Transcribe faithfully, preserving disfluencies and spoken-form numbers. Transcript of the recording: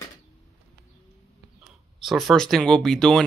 So the first thing we'll be doing